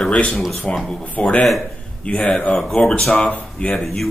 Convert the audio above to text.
Federation was formed. But before that, you had Gorbachev, you had the